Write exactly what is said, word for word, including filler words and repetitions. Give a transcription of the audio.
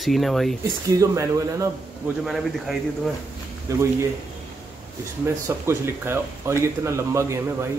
Scene है भाई। इसकी जो मैनुअल है ना, वो जो मैंने अभी दिखाई थी तुम्हें, देखो ये इसमें सब कुछ लिखा है। और ये इतना लंबा गेम है भाई।